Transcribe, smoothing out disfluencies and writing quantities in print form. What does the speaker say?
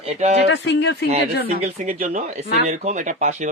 এটা যেটা single single জন্য। সিঙ্গেল সিঙ্গেল জন্য সেম এরকম, এটা পাশে।